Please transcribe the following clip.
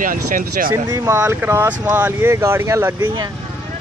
सिंध से। सिंधी माल, क्रॉस माल, ये गाड़ियाँ लग गई हैं।